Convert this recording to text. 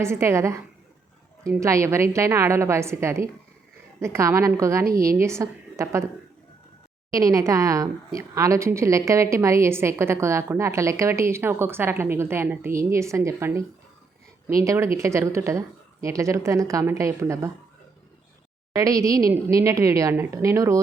పరిస్థితే కదా ఇంట్లో, ఎవరింట్లో అయినా ఆడవాళ్ళ పరిస్థితి అది. అది కామన్ అనుకోగానే ఏం చేస్తాం, తప్పదు. నేనైతే ఆలోచించి లెక్క పెట్టి మరీ చేస్తాను, ఎక్కువ తక్కువ కాకుండా. అట్లా లెక్క పెట్టి చేసినా ఒక్కొక్కసారి అట్లా మిగులుతాయి అన్నట్టు. ఏం చేస్తాను చెప్పండి. మీ ఇంట్లో కూడా గిట్లే జరుగుతుంటుందా? ఎట్లా జరుగుతుందని కామెంట్లో చెప్పండి అబ్బా. ఆల్రెడీ ఇది నిన్నటి వీడియో అన్నట్టు. నేను రోజు.